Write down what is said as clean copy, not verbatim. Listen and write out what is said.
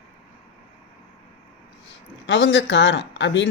அவங்க காரம் அப்படின்னு.